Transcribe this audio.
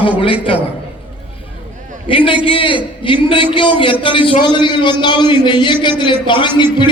உழைத்தவர். இன்றைக்கும் எத்தனை சோதனைகள் வந்தாலும் இந்த இயக்கத்திலே தாங்கி.